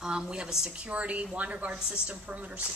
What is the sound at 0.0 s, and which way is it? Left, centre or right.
A woman's voice, centre.